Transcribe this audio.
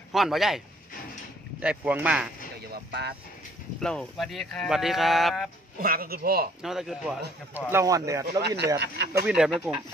ฮ้อนบ่ยาย ยายปวงมา เจ้าอย่าว่าปาด เรา สวัสดีครับ สวัสดีครับ มาก็คือพ่อ น้องตะเกิดพ่อ เราฮ้อนแดด เราวินแดด เราวินแดดแม่กุ้ง